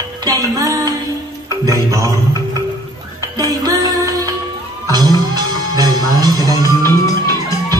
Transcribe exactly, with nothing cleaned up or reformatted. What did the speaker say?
ได้ไหม ได้บ่ ได้ไหม เอา ได้ไหมก็ได้อยู่